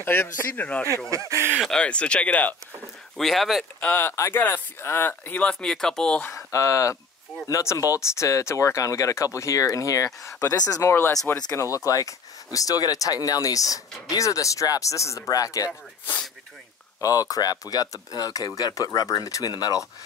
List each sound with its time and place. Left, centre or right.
0.0 s speech: left
3.2 s speech: centre
3.8 s speech: left
4.1 s speech: left
4.4 s speech: left
5.6 s speech: centre
6.3 s speech: left
11.5 s speech: left
17.0 s speech: left